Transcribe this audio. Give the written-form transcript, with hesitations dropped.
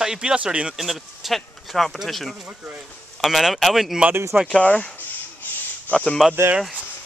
You beat us already in the tent competition. Doesn't look right. Oh man, I went muddy with my car. Got some mud there.